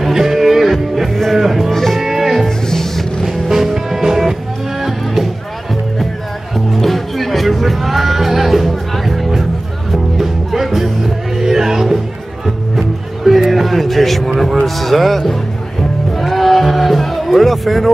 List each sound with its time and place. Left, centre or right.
0.0 s music: centre
1.7 s music: centre
2.0 s music: centre
2.6 s music: centre
3.3 s music: centre
6.5 s music: centre
14.8 s speech: centre
16.1 s music: centre